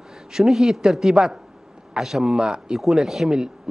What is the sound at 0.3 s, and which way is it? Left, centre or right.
A man's voice, centre.